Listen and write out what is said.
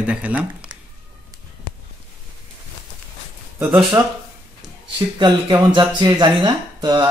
দেখালাম। তো দর্শক, শীতকাল কেমন যাচ্ছে জানি না, তো।